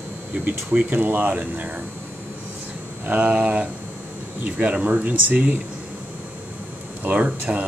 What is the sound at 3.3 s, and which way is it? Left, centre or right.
Speech, right.